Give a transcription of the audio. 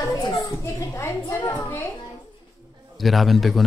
Ihr kriegt einen Zettel, okay? Wir haben begonnen.